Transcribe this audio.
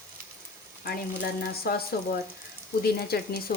आणि मुलांना सॉससोबत, पुदिना चटणीसोबत.